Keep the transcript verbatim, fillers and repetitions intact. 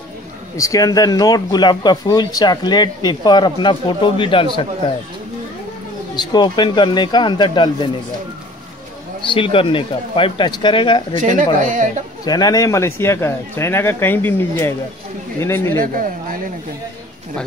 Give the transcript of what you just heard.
इसके अंदर नोट, गुलाब का फूल, चॉकलेट, पेपर, अपना फोटो भी डाल सकता है। इसको ओपन करने का, अंदर डाल देने का, सील करने का, पाइप टच करेगा, रिटर्न पड़ा होता है। चाइना नहीं, मलेशिया का है। चाइना का कहीं भी मिल जाएगा, ये नहीं मिलेगा।